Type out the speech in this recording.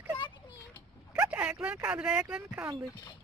Kaç, ayaklarını kaldır, ayaklarını kaldır.